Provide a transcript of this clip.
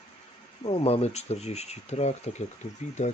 No, mamy 40 track, tak jak tu widać.